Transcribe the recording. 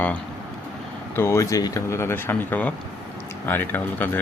তো ওই যে এটা হলো তাদের স্বামী কাবাব, আর এটা হলো তাদের।